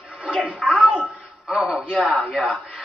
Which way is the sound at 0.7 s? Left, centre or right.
Right.